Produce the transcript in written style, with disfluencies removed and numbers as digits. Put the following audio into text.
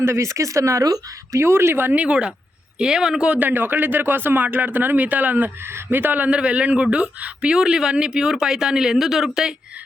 అంత విసిగిస్తున్నారు. ప్యూర్లు ఇవన్నీ కూడా ఏమనుకోవద్దండి, ఒకళ్ళిద్దరి కోసం మాట్లాడుతున్నారు, మిగతా వాళ్ళందరూ వెళ్ళండి గుడ్డు. ప్యూర్లు ఇవన్నీ, ప్యూర్ పైతానీలు ఎందుకు దొరుకుతాయి?